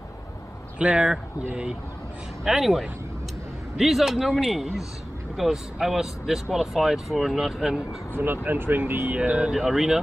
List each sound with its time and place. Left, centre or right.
0.7 s speech: right
2.4 s speech: centre
3.7 s speech: centre
8.2 s speech: right
9.1 s speech: right
9.6 s speech: centre